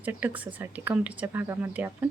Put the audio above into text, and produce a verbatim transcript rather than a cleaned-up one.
टक्ससाठी कमरेच्या भागामध्ये आपण.